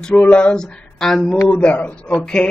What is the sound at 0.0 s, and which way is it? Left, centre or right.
Speech, centre.